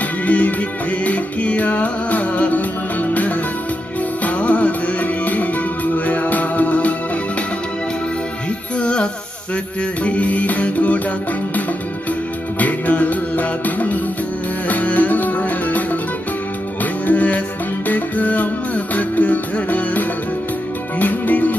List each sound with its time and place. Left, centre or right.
0.3 s music: left
8.7 s music: left
12.5 s music: left
17.0 s music: left